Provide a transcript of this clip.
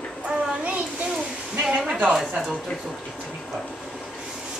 A ne ide u Ne, nemoj dole sad u toj suknjici, niko.